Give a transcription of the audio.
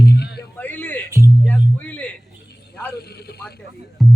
என் மயிலு, என் குயிலு, யார் வந்து பாத்தாடி?